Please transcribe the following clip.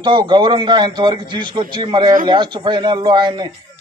ఎంతో గౌరవంగా ఇంతవరకు తీసుకొచ్చి మరి లాస్ట్ ఫైనల్లో ఆయన్ని.